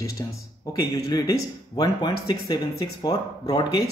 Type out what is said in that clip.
Resistance. Okay, usually it is 1.676 for broad gauge.